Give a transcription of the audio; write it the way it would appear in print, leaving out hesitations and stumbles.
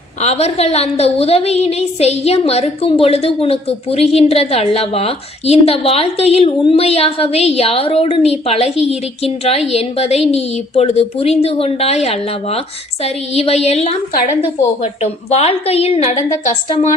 அவர்கள் அந்த உதவியினை செய்ய மறுக்கும் பொழுது உனக்கு புரிகின்றது அல்லவா? இந்த வாழ்க்கையில் உண்மையாகவே யாரோடு நீ பழகி இருக்கின்றாய் என்பதை நீ இப்பொழுது புரிந்து கொண்டாய் அல்லவா? சரி, இவையெல்லாம் கடந்து போகட்டும். வாழ்க்கையில் நடந்த கஷ்டமான